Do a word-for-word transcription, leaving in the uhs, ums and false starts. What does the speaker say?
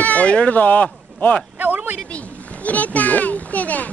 おい、入れるぞ。おい。え、俺も入れていい？入れたい、手で。